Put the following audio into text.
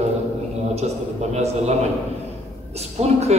În această după-amiază la noi. Spun că